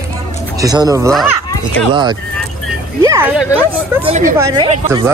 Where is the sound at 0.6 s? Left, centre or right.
Centre.